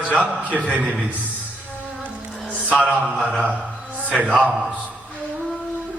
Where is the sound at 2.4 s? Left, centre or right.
Right.